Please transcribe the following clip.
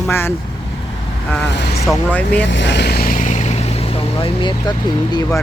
มาณ200 เมตรค่ะ 200 เมตรก็ถึงดีว